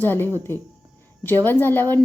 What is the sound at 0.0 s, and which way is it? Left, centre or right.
Speech, left.